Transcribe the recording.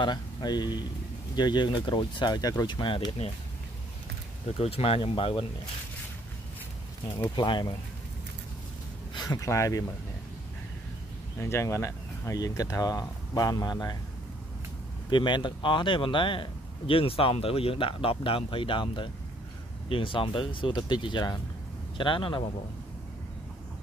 ហើយយើងនៅក្រូចសើចក្រូចឆ្មាទៀតនេះទៅក្រូចឆ្មាខ្ញុំបើវិញនេះមើលផ្លែមើលផ្លែវាមើលនេះអញ្ចឹងបាទហើយយើងគិតថាបានប៉ុន្មានដែរវាមិនមែនទាំងអស់ទេប៉ុន្តែយើងសំទៅយើងដាក់10ដើម20ដើមទៅយើងសំទៅសួរទៅតិចជាច្រើនច្រើនណាស់បងប្អូន។